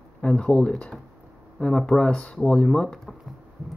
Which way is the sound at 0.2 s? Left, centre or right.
Left.